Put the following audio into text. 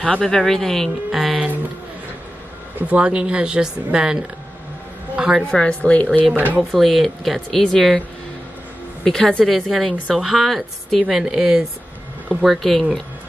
Top of everything, and vlogging has just been hard for us lately, but hopefully it gets easier because it is getting so hot. Steven is working.